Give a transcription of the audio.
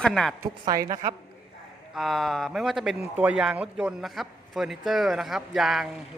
ขนาดทุกไซส์นะครับ ไม่ว่าจะเป็นตัวยางรถยนต์นะครับเฟอร์นิเจอร์นะครับ ยาง